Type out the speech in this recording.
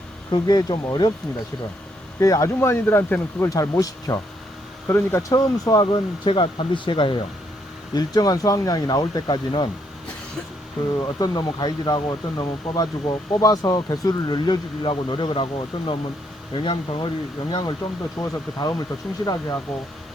그게 좀 어렵습니다, 실은. 그 아주머니들한테는 그걸 잘 못 시켜. 그러니까 처음 수확은 반드시 제가 해요. 일정한 수확량이 나올 때까지는 그 어떤 놈은 가위질하고 어떤 놈은 뽑아주고, 뽑아서 개수를 늘려주려고 노력을 하고, 어떤 놈은 영양 덩어리 영양을 좀 더 주어서 그 다음을 더 충실하게 하고.